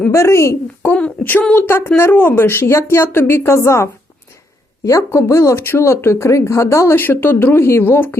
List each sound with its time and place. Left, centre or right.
0.1 s speech: left
1.2 s speech: left
4.9 s speech: left
6.9 s speech: left